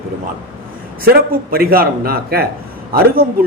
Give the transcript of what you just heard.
பெருமாள். சிறப்பு பரிகாரம்னாக்க அருகம்புல்.